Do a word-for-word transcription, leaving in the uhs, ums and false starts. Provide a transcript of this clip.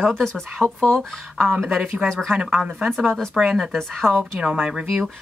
I hope this was helpful, um, that if you guys were kind of on the fence about this brand, that this helped, you know, my review.